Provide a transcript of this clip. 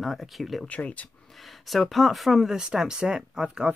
A cute little treat. So apart from the stamp set, I've